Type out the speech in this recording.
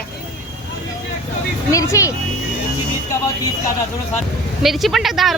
मिरची. 20 का भाव, 30 का दोनों साथ. मिरची पण टाक 10.